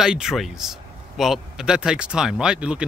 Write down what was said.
Shade trees. Well, that takes time, right? You're looking